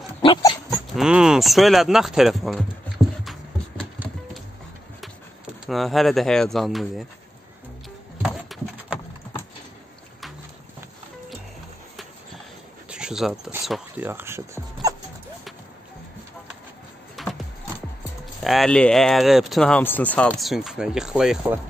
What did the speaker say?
Su elədin axı telefonu. Ha, hələ də həyəcanlıdır. Tükü zad da çoxdur, yaxşıdır. Əli, ayağı, bütün hamısını saldı suyun içinə. Yıxla, yıxla.